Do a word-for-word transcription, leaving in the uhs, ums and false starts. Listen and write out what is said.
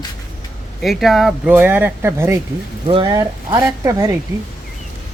এটা ব্রয়ার একটা ভ্যারাইটি, ব্রয়ার আর একটা ভ্যারাইটি।